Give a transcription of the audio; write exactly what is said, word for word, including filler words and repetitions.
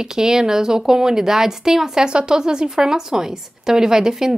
Pequenas ou comunidades tenham acesso a todas as informações. Então ele vai defender.